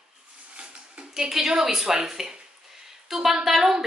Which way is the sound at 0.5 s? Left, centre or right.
Right.